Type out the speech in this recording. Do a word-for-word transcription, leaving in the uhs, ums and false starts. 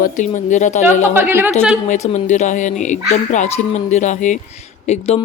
गावातील मंदिरात आलेलो आहोत. विठ्ठल रखुमाईचं मंदिर आहे आणि एकदम प्राचीन मंदिर आहे एकदम.